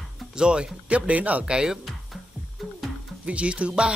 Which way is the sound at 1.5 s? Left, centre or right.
Right.